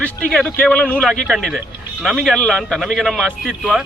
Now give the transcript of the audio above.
ಸೃಷ್ಟಿಗೆ ಅದು ಕೇವಲ ನೂಲಾಗಿ ಕಂಡಿದೆ, ನಮಗೆ ಅಲ್ಲ ಅಂತ. ನಮಗೆ ನಮ್ಮ ಅಸ್ತಿತ್ವ.